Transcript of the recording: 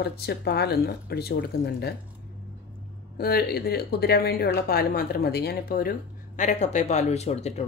കുറച്ച് പാലൊന്ന് ഒഴിച്ചു കൊടുക്കുന്നുണ്ട്. ഇത് കുതിരാൻ വേണ്ടിയുള്ള പാല് മാത്രം മതി. ഞാനിപ്പോൾ ഒരു അര കപ്പേ പാലൊഴിച്ച് കൊടുത്തിട്ടുള്ളൂ.